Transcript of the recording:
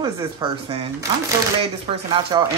Who is this person? I'm so glad this person out y'all.